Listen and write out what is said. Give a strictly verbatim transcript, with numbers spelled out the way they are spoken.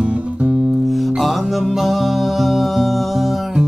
On the mark.